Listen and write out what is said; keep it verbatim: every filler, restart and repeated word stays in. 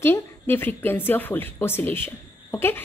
The frequency of oscillation. Okay.